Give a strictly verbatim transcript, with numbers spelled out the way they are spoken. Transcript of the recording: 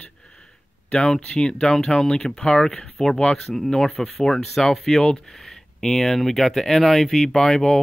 Downtown, downtown Lincoln Park, four blocks north of Fort and Southfield. And we got the N I V Bible.